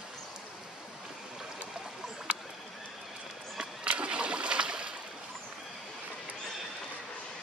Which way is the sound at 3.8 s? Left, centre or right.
Right.